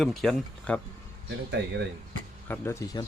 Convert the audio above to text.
ลืมเขียนครับ เขียนตั้งแต่ก็ได้ ครับ เดี๋ยวสิเขียน